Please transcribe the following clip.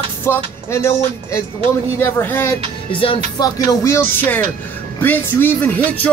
Fuck, and the woman he never had is on fucking a wheelchair. Bitch, you even hit your